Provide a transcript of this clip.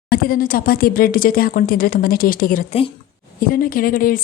ಮತ್ತು ಇದನ್ನು ಚಪಾತಿ, ಬ್ರೆಡ್ ಜೊತೆ ಹಾಕೊಂಡು ತಿಂದರೆ ತುಂಬಾ ಟೇಸ್ಟಿಯಾಗಿರುತ್ತೆ. ಇದನ್ನು ಕೆಳಗಡೆ ಇಳಿಸಿ.